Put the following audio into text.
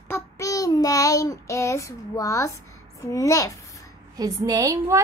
Puppy name was Sniff. His name was?